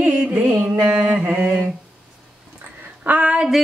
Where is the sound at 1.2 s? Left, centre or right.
Right.